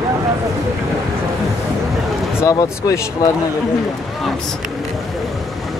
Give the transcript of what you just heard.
Zavodskoy işıqlarına qədər hamısı.